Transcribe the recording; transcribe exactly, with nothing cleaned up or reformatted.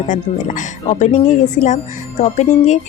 মেলা। ওপেনিংয়ে গেছিলাম, তো ওপেনিংয়ে।